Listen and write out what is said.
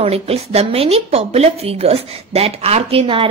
Chronicles the many popular figures that R.K.